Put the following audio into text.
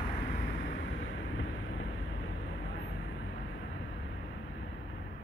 (no speech)